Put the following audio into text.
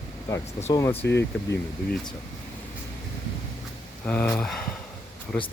Так, стосовно цієї кабіни, дивіться.